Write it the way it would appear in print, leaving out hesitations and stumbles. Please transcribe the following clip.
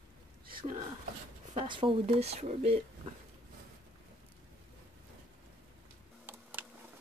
Just gonna fast forward this for a bit.